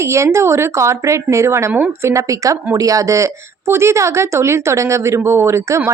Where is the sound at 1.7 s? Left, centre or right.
Centre.